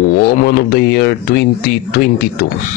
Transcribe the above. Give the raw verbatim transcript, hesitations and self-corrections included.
Woman of the Year twenty twenty-two.